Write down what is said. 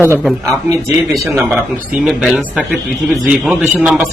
আপনি যে দেশের নাম্বার, আপনার সিমে ব্যালেন্স থাকলে পৃথিবীর যে কোনো দেশের নাম্বার।